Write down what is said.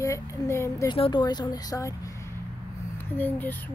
And then there's no doors on this side. And then just